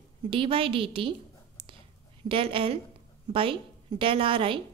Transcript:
D by dt del L by del Ri.